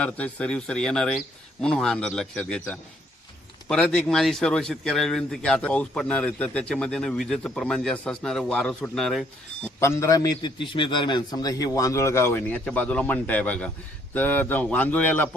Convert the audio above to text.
सरीव sir येणार आहे, म्हणून हा अंदाज लक्षात घ्यायचा. परत एक माझी सर्व शेतकऱ्याला विनंती की आता पाऊस पडणार आहे, तर त्याच्यामध्ये ना विजेचं प्रमाण जास्त असणार आहे, वारं सुटणार आहे. 15 मे ते 30 मे दरम्यान समजा ही वांजोळ गाव आहे आणि याच्या बाजूला मंठा आहे बघा, तर वांजोळ्याला.